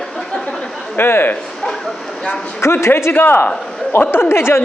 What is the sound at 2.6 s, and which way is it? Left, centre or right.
Speech, left.